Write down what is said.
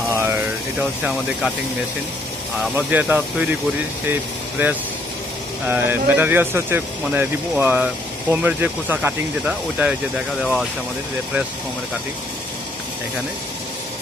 আর এটা হচ্ছে আমাদের কাটিং মেশিন। আর আমরা যেটা তৈরি করি সেই প্রেস ম্যাটেরিয়ালস হচ্ছে মানে ফোমের যে খোসা কাটিং যেটা, ওইটা যে দেখা দেওয়া আছে আমাদের যে প্রেস ফোমের কাটিং এখানে।